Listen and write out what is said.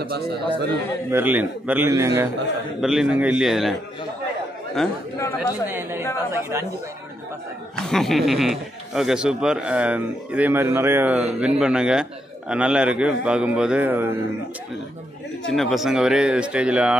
Berlin. Berlin எங்க? Berlin எங்க இல்லையா இதில்? ஆ, okay, super. இதே மாதிரி நிறைய வின் பண்ணுங்க. நல்லா இருக்குது பார்க்கும்போது. சின்ன பசங்க ஒரே ஸ்டேஜில்.